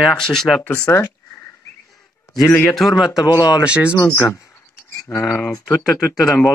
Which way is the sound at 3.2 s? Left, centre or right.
Left.